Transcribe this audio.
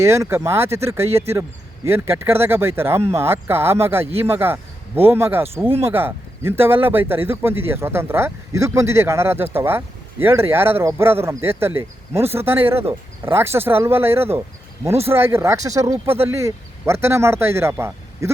ಏನು ಮಾತೆತ್ತಿರು ಕೈ ಎತ್ತಿರು ಏನು ಕೆಟ್ಟ ಕೆಟ್ಟದಾಗ ಬೈತಾರೆ. ಅಮ್ಮ, ಅಕ್ಕ, ಆ ಮಗ, ಈ ಮಗ, ಬೋ ಮಗ, ಸೂ ಮಗ, ಇಂಥವೆಲ್ಲ ಬೈತಾರೆ. ಇದಕ್ಕೆ ಬಂದಿದೆಯಾ ಸ್ವಾತಂತ್ರ್ಯ? ಇದಕ್ಕೆ ಬಂದಿದೆಯಾ ಗಣರಾಜ್ಯೋತ್ಸವ? ಹೇಳ್ರಿ ಯಾರಾದರೂ ಒಬ್ಬರಾದರೂ ನಮ್ಮ ದೇಶದಲ್ಲಿ ಮನುಷ್ಯರು ತಾನೇ ಇರೋದು, ರಾಕ್ಷಸರು ಅಲ್ವಲ್ಲ ಇರೋದು. ಮನುಷ್ಯರಾಗಿ ರಾಕ್ಷಸ ರೂಪದಲ್ಲಿ ವರ್ತನೆ ಮಾಡ್ತಾ ಇದ್ದೀರಪ್ಪ. ಇದು.